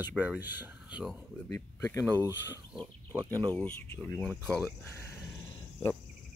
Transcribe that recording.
Raspberries. So we'll be picking those, or plucking those, whichever you want to call it, up.